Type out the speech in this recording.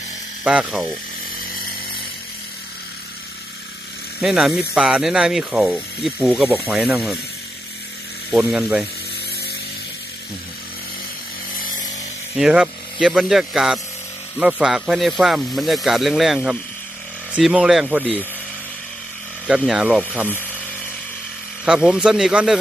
ป่าข้าว ในน้ำมีปลา ในนามีข้าว อีปูกับบักหอยนำครับ ปนกันไป นี่ครับ เก็บบรรยากาศมาฝากภายในฟาร์ม บรรยากาศแลงๆ ครับ 4 โมงแลงพอดี กับหญ้ารอบค่ำ ครับผม ส่ำนี้ก่อนเด้อ